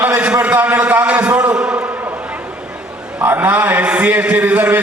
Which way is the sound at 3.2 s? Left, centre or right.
Right.